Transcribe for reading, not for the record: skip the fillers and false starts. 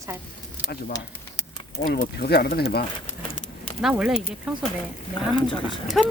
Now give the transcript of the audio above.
아주 마. 오늘 뭐 평소에 안 하던 거 해봐. 나 원래 이게 평소 내 하는 거라.